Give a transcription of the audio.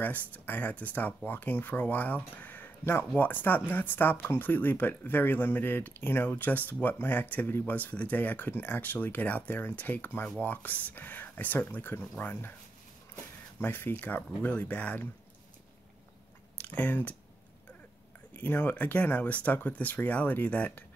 Rest. I had to stop walking for a while. Not stop completely, but very limited, you know, just what my activity was for the day. I couldn't actually get out there and take my walks. I certainly couldn't run. My feet got really bad. And, you know, again, I was stuck with this reality that